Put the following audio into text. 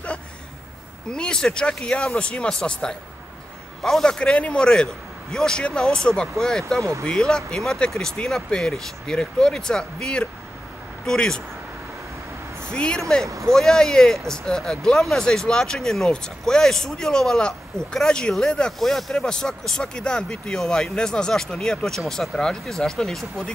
Mi se čak i javno s njima sastajemo. Pa onda krenimo redom. Još jedna osoba koja je tamo bila, imate Kristina Perić, direktorica Vir turizma. Firme koja je glavna za izvlačenje novca, koja je sudjelovala u krađi leda koja treba svaki dan biti, ne znam zašto nije, to ćemo sad tražiti, zašto nisu podigli.